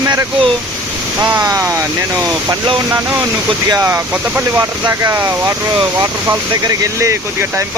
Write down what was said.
మేరకు నేను పనిలో ఉన్నాను, నువ్వు కొద్దిగా కొత్తపల్లి వాటర్ దాకా వాటర్ ఫాల్స్ దగ్గరికి వెళ్ళి కొద్దిగా టైం.